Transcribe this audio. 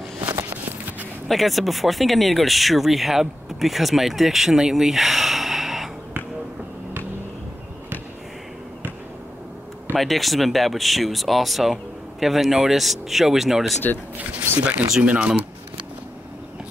Like I said before, I think I need to go to shoe rehab because my addiction lately. My addiction's been bad with shoes also. If you haven't noticed, Joey's noticed it. See if I can zoom in on them.